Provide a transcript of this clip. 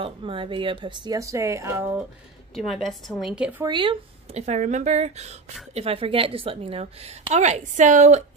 My video I posted yesterday. I'll do my best to link it for you if I remember. If I forget, just let me know. All right, so